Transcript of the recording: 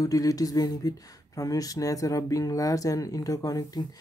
Utilities benefit from its nature of being large and interconnecting.